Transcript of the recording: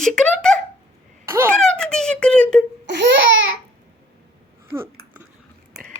Dişi kırıldı. Kırıldı, dişi kırıldı.